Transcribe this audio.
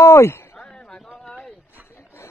Ôi.